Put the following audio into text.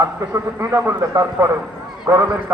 আজকে শুধু বিনামূল্যে, তারপরেও গরমের।